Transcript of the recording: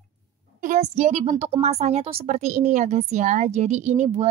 Guys, jadi bentuk kemasannya tuh seperti ini ya guys ya. Jadi ini buat